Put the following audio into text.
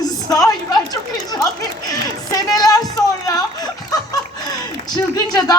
Ay ben çok heyecanlıyım. Seneler sonra çılgınca.